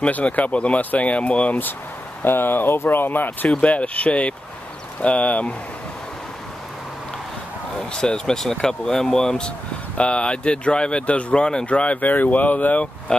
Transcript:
Missing a couple of the Mustang emblems. Overall, not too bad a shape. It says missing a couple emblems. I did drive it. Does run and drive very well though.